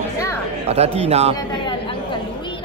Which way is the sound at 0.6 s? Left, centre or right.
Right.